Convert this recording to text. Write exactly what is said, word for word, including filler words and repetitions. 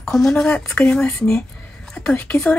小物が作れますね。あと引き揃